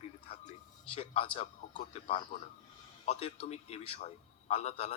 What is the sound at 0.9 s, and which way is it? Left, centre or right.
A man's voice, left.